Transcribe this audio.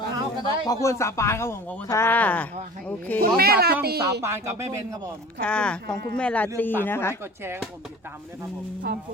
ขอบคุณสาปานครับผมขอบคุณสา ค่ะ ปาน โอเค คุณแม่ ขอฝากช่อง ราตรี สาปานกับแม่เบนครับผม ค่ะ ของคุณแม่ราตรีนะคะ ฝากกดไลค์กดแชร์ครับผมติดตามด้วยครับผม ขอบ